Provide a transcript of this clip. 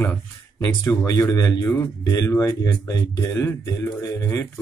Next ஒய்யோட value del y divide by del, டெல்லோட.